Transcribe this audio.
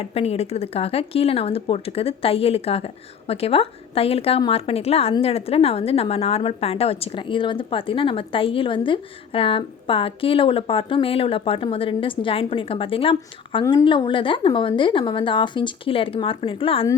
Cut பண்ணி எடுக்கிறதுக்காக கீழே நான் வந்து போட்டிருக்கிறது தையலுக்காக. ஓகேவா? தையலுக்காக மார்க் பண்ணிக்கலாம். அந்த இடத்துல நான் வந்து நம்ம நார்மல் பேண்ட்டை வச்சுக்கிறேன். இதில் வந்து பார்த்திங்கன்னா நம்ம தையல் வந்து கீழே உள்ள பார்ட்டும் மேலே உள்ள பார்ட்டும் வந்து ரெண்டும் ஜாயின் பண்ணியிருக்கோம் பார்த்தீங்களா? அங்கே உள்ளதை நம்ம வந்து 1/2 இன்ச் கீழே இறக்கி மார்க் பண்ணியிருக்கோம்.